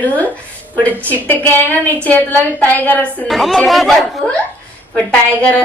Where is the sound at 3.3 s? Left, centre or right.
Centre.